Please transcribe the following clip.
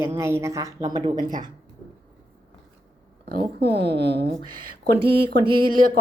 ยังไงนะคะ เรามาดูกันค่ะ โอ้โห คนที่เลือก